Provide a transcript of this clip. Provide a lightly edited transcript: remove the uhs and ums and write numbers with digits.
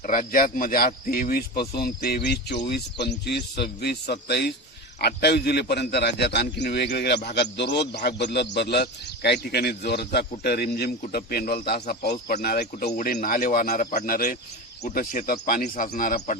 राज्यात म्हणजे आज 23 पासून 23, 24, 25, 26, 27, 28 जुलैपर्यंत राज्यात आणखीन वेगवेगळ्या भागात दररोज भाग बदलत बदलत काही ठिकाणी जोराचा, कुठं रिमझिम, कुठं पेंडवलता असा पाऊस पडणार आहे, कुठं उडे नाले वाहणारा पडणार आहे, कुठं शेतात पाणी साचणारा पडणार.